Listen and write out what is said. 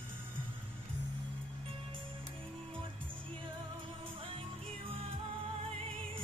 Tình một chiều anh yêu ai.